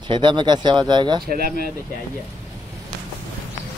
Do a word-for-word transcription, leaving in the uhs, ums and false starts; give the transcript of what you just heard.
छेदा में कैसे आवाज आएगा? छेदा में देखिए आइए।